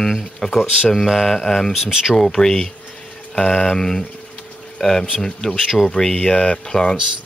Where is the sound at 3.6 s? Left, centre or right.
Centre.